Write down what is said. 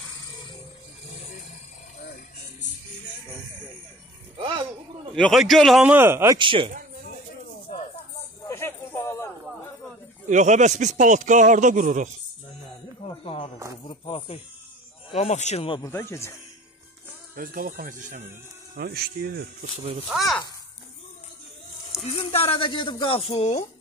Yox, ay göl hanı, ay kişi? Yox, bəs biz palatka harda qururuq? Mən nə bilim, palatka harda qurur? Bura palatka qalmaq fikrim var burada gecə. Öz qabaq kamerası işləmir. Ha, işləyir. Burası belə. Ha! Bizim dərədə gedib qalsın.